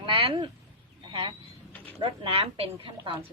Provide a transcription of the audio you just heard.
นั้นนะคะ รดน้ำเป็นขั้นตอนสุด